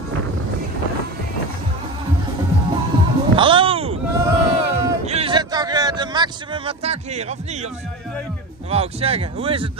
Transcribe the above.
Hallo! Jullie zijn toch de Maximum Attack hier, of niet? Ja, zeker. Dat wou ik zeggen. Hoe is het?